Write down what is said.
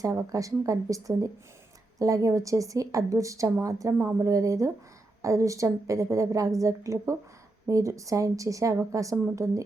అవకాశం కనిపిస్తుంది. అలాగే వచ్చేసి అదృష్టం మాత్రం మామూలుగా లేదు. అదృష్టం పెద్ద పెద్ద ప్రాజెక్టులకు మీరు సైన్ చేసే అవకాశం ఉంటుంది.